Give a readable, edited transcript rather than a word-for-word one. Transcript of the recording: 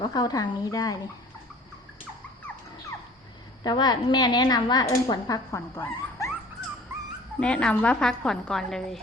ก็เข้าทางนี้ได้นี่ แต่ว่าแม่แนะนำว่าเอิ้นขวัญพักผ่อนก่อน แนะนำว่าพักผ่อนก่อนเลย